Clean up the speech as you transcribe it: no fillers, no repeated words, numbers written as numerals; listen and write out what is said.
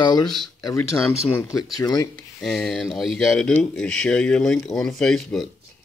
Every time someone clicks your link, and all you got to do is share your link on Facebook.